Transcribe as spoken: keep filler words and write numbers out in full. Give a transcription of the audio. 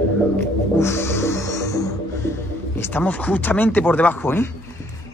Uf. Estamos justamente por debajo, ¿eh?